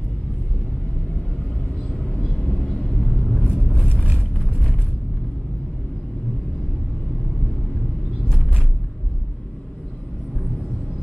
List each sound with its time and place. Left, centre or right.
1.9 s vehicle: centre